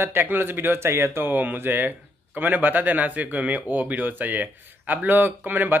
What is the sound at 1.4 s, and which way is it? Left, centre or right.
Speech, right.